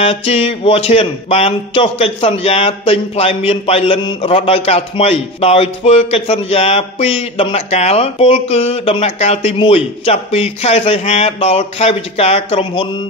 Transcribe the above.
ជីវឈៀនបានចុះកិច្ចសន្យាទិញផ្លែមៀនប៉ៃលិនរដូវកាលថ្មីដោយធ្វើកិច្ចសន្យាពីរដំណាក់កាលពោលគឺដំណាក់កាលទី1ចាប់ពីខែសីហាដល់ខែវិច្ឆិកាក្រុមហ៊ុន។